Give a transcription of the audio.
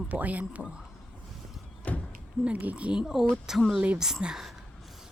Po, ayan po. Nagiging autumn leaves na.